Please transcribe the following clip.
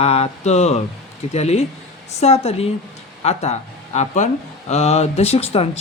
किती आली? 7 आली. आता आपण दशक स्थानची.